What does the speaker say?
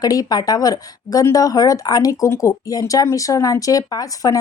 लाकडी पाटावर गंध, हळद आणि कुंकू यांच्या मिश्रणाचे 5 फण्या.